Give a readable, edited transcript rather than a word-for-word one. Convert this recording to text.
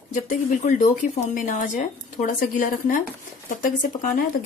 जब तक ये बिल्कुल डो की फॉर्म में ना आ जाए, थोड़ा सा गीला रखना है, तब तक इसे पकाना है। तो।